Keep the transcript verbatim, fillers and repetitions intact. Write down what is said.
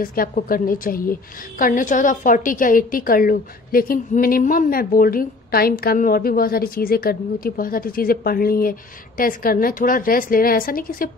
के आपको करने चाहिए। करने चाहो तो आप फोर्टी क्या एट्टी कर लो, लेकिन मिनिमम मैं बोल रही हूँ टाइम कम है और भी बहुत सारी चीज़ें करनी होती है, बहुत सारी चीज़ें पढ़नी है, टेस्ट करना है, थोड़ा रेस्ट लेना है। ऐसा नहीं कि सिर्फ।